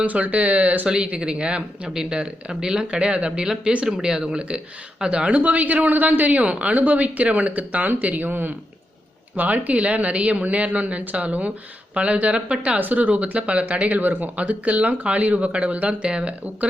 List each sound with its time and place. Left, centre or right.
0.0 s speech: right
0.9 s speech: right
1.9 s speech: centre
5.4 s speech: right
9.3 s speech: right
12.8 s speech: right